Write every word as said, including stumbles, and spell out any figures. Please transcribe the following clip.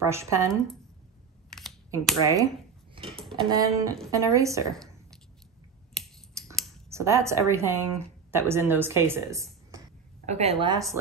Brush pen in gray, and then an eraser. So that's everything that was in those cases. Okay, lastly,